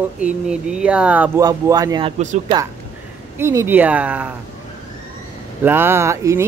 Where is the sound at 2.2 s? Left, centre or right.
Right.